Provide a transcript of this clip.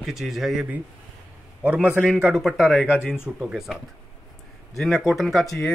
की चीज है ये भी। और मसलिन का दुपट्टा रहेगा जीन सूटों के साथ। जिन्हें कॉटन का चाहिए।